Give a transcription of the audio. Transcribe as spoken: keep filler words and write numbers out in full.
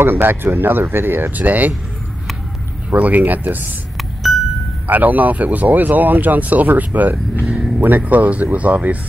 Welcome back to another video. Today, we're looking at this, I don't know if it was always a Long John Silver's, but when it closed, it was obvious.